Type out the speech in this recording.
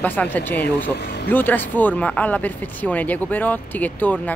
Abbastanza generoso, lo trasforma alla perfezione Diego Perotti, che torna.